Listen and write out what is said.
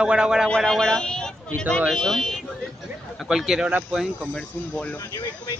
Guara, guara, guara, guara. Y todo eso. A cualquier hora pueden comerse un bolo.